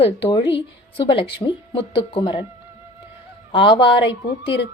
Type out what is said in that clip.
தோழி சுபலட்சுமி முத்துக்குமரன். ஆவாரை பூத்திருக்கும்.